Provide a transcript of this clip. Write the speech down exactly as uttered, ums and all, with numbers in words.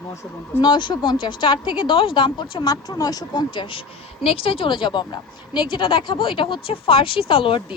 নয়শো পঞ্চাশ। চার থেকে দশ, দাম পড়ছে মাত্র নয়শো পঞ্চাশ। নেক্সটে চলে যাবো আমরা। নেক্সট যেটা দেখাবো, এটা হচ্ছে ফার্সি সালোয়ার দিয়ে।